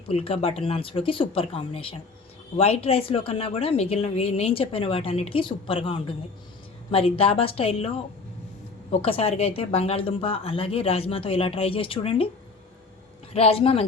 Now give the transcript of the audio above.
పుల్కా, butter నాన్స్లోకి super combination. White రైస్లో కన్నా కూడా మిగిలినవి నేను చెప్పిన వాటన్నిటికీ సూపర్గా ఉంటుంది. మరి దాబా స్టైల్లో ఒక్కసారిగా అయితే బంగాళదుంప అలాగే రాజ్మాతో ఇలా ట్రై చేసి చూడండి. రాజ్మా.